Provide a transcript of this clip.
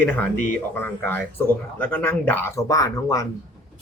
กินอาหารดีออกกำลังกายสุขภาพแล้วก็นั่งด่าชาวบ้านทั้งวัน